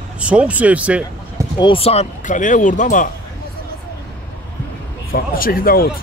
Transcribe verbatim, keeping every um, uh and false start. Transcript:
Soğuksu F C Oğuzhan kaleye vurdu ama farklı şekilde out.